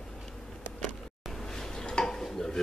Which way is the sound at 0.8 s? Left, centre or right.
Centre.